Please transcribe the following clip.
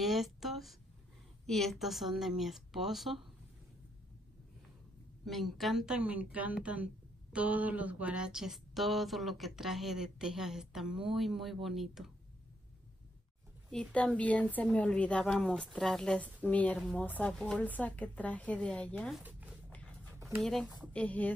Estos y estos son de mi esposo. Me encantan, me encantan todos los huaraches, todo lo que traje de Texas está muy, muy bonito. Y también se me olvidaba mostrarles mi hermosa bolsa que traje de allá. Miren, es